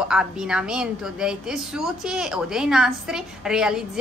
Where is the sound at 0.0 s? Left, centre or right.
Centre.